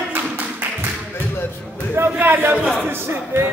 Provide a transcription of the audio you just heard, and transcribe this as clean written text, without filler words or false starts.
They let you live. Yo, God, y'all missed this shit, man.